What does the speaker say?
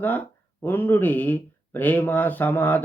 ఉండుడి. ప్రేమ సమాధాన.